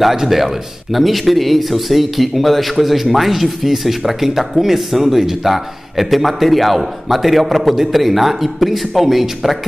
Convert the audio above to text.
Delas. Na minha experiência, eu sei que uma das coisas mais difíceis para quem está começando a editar é ter material para poder treinar e principalmente para